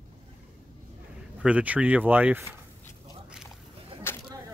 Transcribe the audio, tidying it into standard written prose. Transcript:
For the Tree of Life.